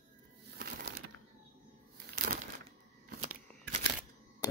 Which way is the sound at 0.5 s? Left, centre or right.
Right.